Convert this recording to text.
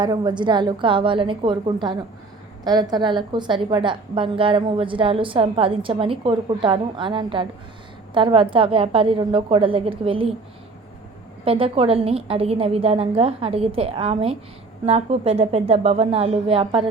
వజ్రాలు కావాలని కోరుకుంటాను. తరతరాలకు సరిపడా బంగారము వజ్రాలు సంపాదించమని కోరుకుంటాను అని అంటాడు. తర్వాత వ్యాపారి రెండో కోడల దగ్గరికి వెళ్ళి పెద్ద కోడల్ని అడిగిన విధానంగా అడిగితే ఆమె నాకు పెద్ద పెద్ద భవనాలు, వ్యాపార.